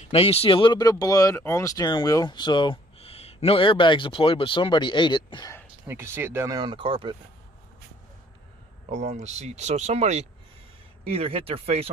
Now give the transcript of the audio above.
Now you see a little bit of blood on the steering wheel, so no airbags deployed, but somebody ate it. You can see it down there on the carpet along the seat. So somebody either hit their face